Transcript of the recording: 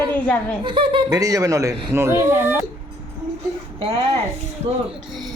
বেরিয়ে যাবে। বেরিয়ে যাবে নলে নড়লে। ব্যাস, গুড।